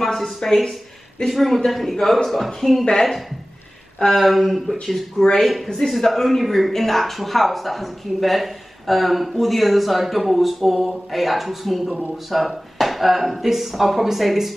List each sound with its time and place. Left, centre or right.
0.0 s speech: centre
2.8 s a woman's voice: centre
4.1 s a woman's voice: centre